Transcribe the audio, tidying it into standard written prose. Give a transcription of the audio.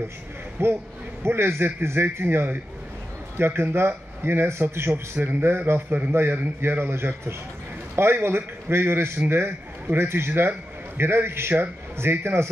Bu lezzetli zeytinyağı yakında yine satış ofislerinde, raflarında yer alacaktır. Ayvalık ve yöresinde üreticiler birer ikişer zeytin.